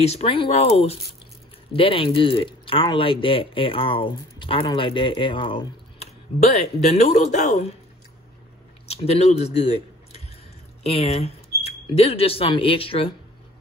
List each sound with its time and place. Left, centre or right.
0.0 s speech: left
8.8 s speech: left